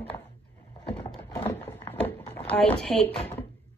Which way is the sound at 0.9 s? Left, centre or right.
Centre.